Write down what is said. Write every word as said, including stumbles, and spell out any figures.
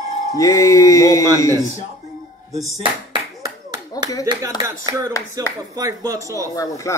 Yay. More madness. Shopping the same. Okay. They got that shirt on sale for five bucks off. All right, well,